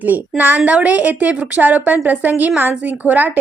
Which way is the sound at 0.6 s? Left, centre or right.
Right.